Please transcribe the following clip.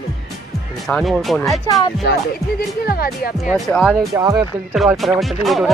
इंसान हूँ और कौन हूँ? अच्छा, आप तो इतनी देर क्यों लगा दी आपने? बस आ गए, अब जल्दी चलो, आज फटाफट चलते, लेट हो रहा है।